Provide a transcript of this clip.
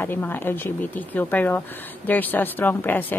Ating mga LGBTQ, pero there's a strong presence.